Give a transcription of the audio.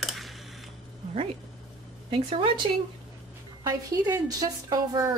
All right, thanks for watching. I've heated just over